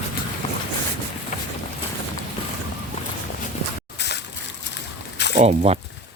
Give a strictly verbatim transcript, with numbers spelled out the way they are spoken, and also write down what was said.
อ้อมวัด